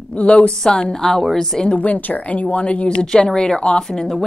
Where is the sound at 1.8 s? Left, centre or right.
Left.